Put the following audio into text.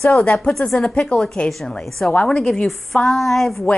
So that puts us in a pickle occasionally. So I want to give you 5 ways.